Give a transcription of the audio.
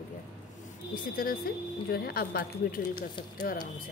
गया। इसी तरह से जो है आप बाकी भी ड्रिल कर सकते हो आराम से।